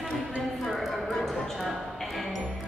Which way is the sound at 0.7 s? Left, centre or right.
Centre.